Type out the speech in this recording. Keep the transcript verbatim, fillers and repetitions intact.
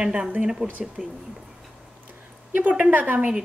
രണ്ടാമത് ഇങ്ങനെ പൊടിച്ചെടുത്ത് കഴിഞ്ഞ് ഇനി പുട്ടുണ്ടാക്കാൻ വേണ്ടിയിട്ട്.